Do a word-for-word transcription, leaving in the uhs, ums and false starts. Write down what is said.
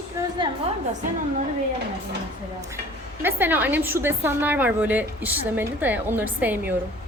Özlem var da sen onları beğenmedin mesela. Mesela annem şu desenler var böyle işlemeli de onları sevmiyorum.